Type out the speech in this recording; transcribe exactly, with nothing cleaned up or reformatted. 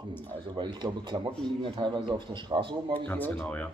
Also, weil ich glaube, Klamotten liegen ja teilweise auf der Straße rum, habe ich gehört. Ganz genau, ja.